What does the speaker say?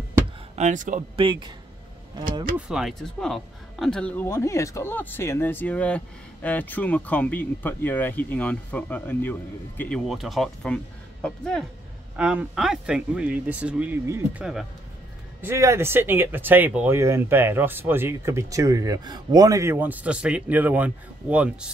And it's got a big roof light as well, and a little one here. It's got lots here, and there's your Truma Combi. You can put your heating on for, and you get your water hot from up there. I think really this is really, really clever. So you're either sitting at the table or you're in bed, or I suppose it could be two of you. One of you wants to sleep and the other one wants